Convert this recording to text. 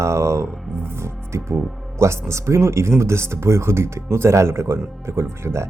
типу, класти на спину, і він буде з тобою ходити. Ну, це реально прикольно, прикольно виглядає.